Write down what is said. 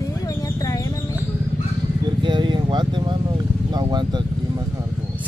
Sí, venía a traerme, mijo. Porque ahí en Guate, mano, no aguanta el clima, Sardo.